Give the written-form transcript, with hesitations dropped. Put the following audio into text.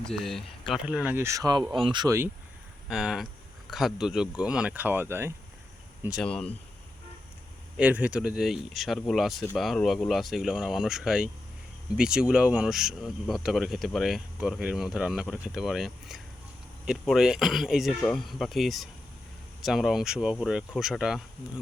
যে কাঁঠালের নাকি সব অংশই খাদ্যযোগ্য, মানে খাওয়া যায়। যেমন এর ভেতরে যে সারগুলো আছে বা রোয়াগুলো আছে, এগুলো আমরা মানুষ খাই। বিচিগুলাও মানুষ ভর্তা করে খেতে পারে, তরকারির মধ্যে রান্না করে খেতে পারে। এরপরে এই যে বাকি চামড়া অংশ বা উপরের খোসাটা।